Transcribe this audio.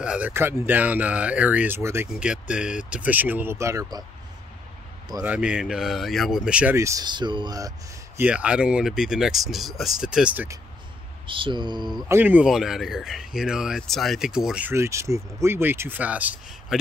They're cutting down areas where they can get the fishing a little better, but I mean, yeah, with machetes. So yeah, I don't want to be the next statistic. So I'm going to move on out of here. You know, I think the water's really just moving way, way too fast.